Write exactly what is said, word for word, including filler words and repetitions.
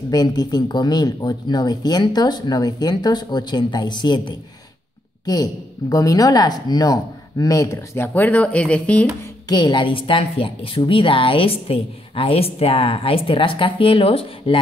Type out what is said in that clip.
veinticinco mil novecientos novecientos ochenta y siete. ¿Qué? ¿Gominolas? No, metros, ¿de acuerdo? Es decir, que la distancia subida a este, a esta, a este rascacielos, la